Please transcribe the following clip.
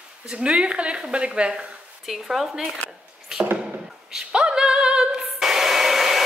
Als ik nu hier ga liggen, ben ik weg. Tien voor half negen. Spannend!